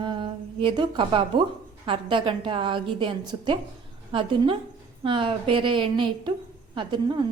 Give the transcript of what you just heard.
ಇದು ಕಬಾಬು ಅರ್ಧ ಗಂಟೆ ಆಗಿದೆ ಅನಿಸುತ್ತೆ. ಅದನ್ನು ಬೇರೆ ಎಣ್ಣೆ ಇಟ್ಟು ಅದನ್ನು.